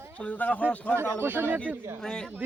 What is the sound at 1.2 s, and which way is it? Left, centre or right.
Speech, right.